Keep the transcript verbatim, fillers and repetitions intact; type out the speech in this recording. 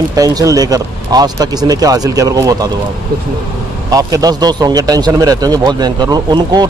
Tension लेकर आज तक किसी ने क्या हासिल किया मेरे को बता दो आप। कुछ नहीं। आपके दस दोस्त होंगे, टेंशन में रहते होंगे बहुत भयंकर, उनको।